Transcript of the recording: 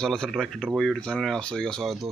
Salasar tractor turbo YouTube channel में आप सभी का स्वागत है।